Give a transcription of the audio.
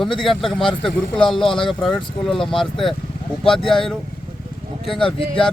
9 గంటలకు మారిస్తే గురుకులాల్లో అలాగే ప్రైవేట్ స్కూళ్ళల్లో మారిస్తే ఉపాధ్యాయులు, ముఖ్యంగా.